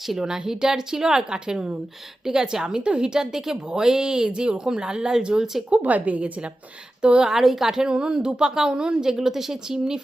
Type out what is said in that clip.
ছিল না, হিটার ছিল আর কাঠের উনুন, ঠিক আছে। আমি তো হিটার দেখে ভয়ে যে ওরকম লাল লাল জ্বলছে, খুব ভয় পেয়ে গেছিলাম। তো আর ওই কাঠের উনুন, দুপাকা উনুন, যেগুলোতে সে চিমনি।